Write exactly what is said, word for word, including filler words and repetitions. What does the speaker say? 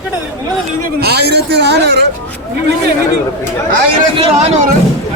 ആയിരത്തി നാനൂറ്, ആയിരത്തി നാനൂറ്.